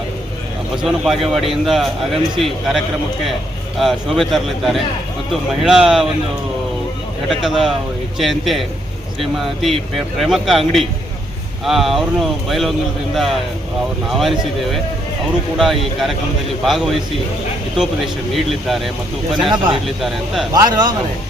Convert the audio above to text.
ಬಸವನ ಬಾಗೇವಾಡಿಯಿಂದ ಆಗಮಿಸಿ ಕಾರ್ಯಕ್ರಮಕ್ಕೆ ಶೋಭೆ ತರಲಿದ್ದಾರೆ. ಮತ್ತು ಮಹಿಳಾ ಒಂದು ಘಟಕದ ಇಚ್ಛೆಯಂತೆ ಶ್ರೀಮತಿ ಪ್ರೇಮಕ್ಕ ಅಂಗಡಿ ಅವ್ರನ್ನು ಬೈಲಹೊಂಗಲದಿಂದ ಅವ್ರನ್ನ ಆಹ್ವಾನಿಸಿದ್ದೇವೆ. ಅವರು ಕೂಡ ಈ ಕಾರ್ಯಕ್ರಮದಲ್ಲಿ ಭಾಗವಹಿಸಿ ಹಿತೋಪದೇಶ ನೀಡಲಿದ್ದಾರೆ ಮತ್ತು ಉಪನ್ಯಾಸ ನೀಡಲಿದ್ದಾರೆ ಅಂತ.